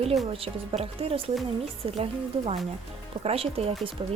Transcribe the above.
Опилювачів, зберегти рослинне місце для гніздування, покращити якість повітря.